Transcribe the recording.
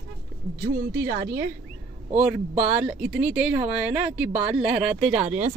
झूमती जा रही हैं और बाल, इतनी तेज हवा है ना कि बाल लहराते जा रहे हैं।